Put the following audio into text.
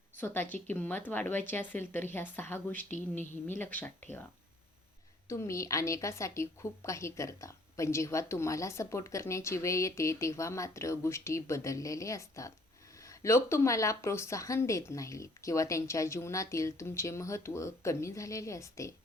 स्वतःची किंमत वाढवायची असेल तर ह्या 6 गोष्टी नेहमी लक्षात ठेवा. तुम्ही अनेकासाठी खूप काही करता, पण जेव्हा तुम्हाला सपोर्ट करण्याची वेळ येते तेव्हा मात्र गोष्टी बदललेल्या असतात. लोक तुम्हाला प्रोत्साहन देत नाहीत किंवा त्यांच्या जीवनातील तुमचे महत्त्व कमी झालेले असते.